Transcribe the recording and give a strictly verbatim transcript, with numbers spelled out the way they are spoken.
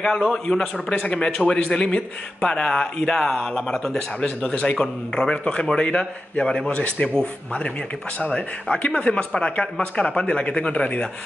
Regalo y una sorpresa que me ha hecho Where is the Limit para ir a la Maratón de Sables. Entonces ahí con Roberto G. Moreira llevaremos este buff. Madre mía, qué pasada, ¿eh? Aquí me hace más, para más cara pan de la que tengo en realidad.